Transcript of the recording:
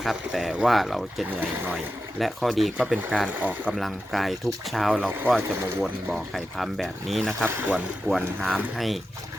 ครับ แต่ว่าเราจะเหนื่อยหน่อย และข้อดีก็เป็นการออกกำลังกายทุกเช้าเราก็จะมาวนบ่อไข่พำแบบนี้นะครับ กวนน้ำให้